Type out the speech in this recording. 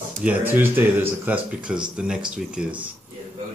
Yeah, Tuesday there's a class because the next week is. Yeah, the.